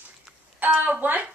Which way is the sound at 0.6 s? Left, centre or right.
Right.